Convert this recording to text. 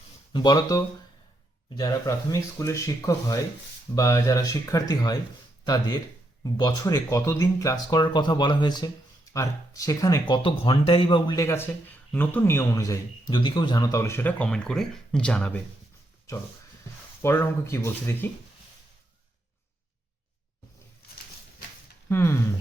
বলতো, যারা প্রাথমিক স্কুলের শিক্ষক হয় বা যারা শিক্ষার্থী হয় তাদের বছরে কতদিন ক্লাস করার কথা বলা হয়েছে আর সেখানে কত ঘন্টাই বা উল্লেখ আছে নতুন নিয়ম অনুযায়ী? যদি কেউ জানো তাহলে সেটা কমেন্ট করে জানাবে। চলো পরের অঙ্ক কি বলছে দেখি।